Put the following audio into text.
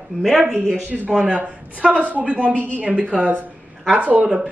Mary here. She's gonna tell us what we're gonna be eating because I told her to